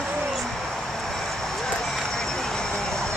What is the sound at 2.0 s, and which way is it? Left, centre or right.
Vehicle, centre.